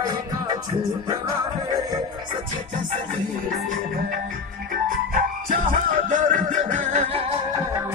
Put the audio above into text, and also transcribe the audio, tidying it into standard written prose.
छूट रहे सच तस्वीरें हैं, जहाँ दर्द है।